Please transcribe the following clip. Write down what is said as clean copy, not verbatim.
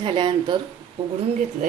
झाल्यानंतर उघडून घेतलं.